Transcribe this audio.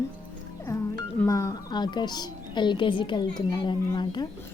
మా ఆకర్ష్ ఎల్కేజీకి వెళ్తున్నాడు అనమాట.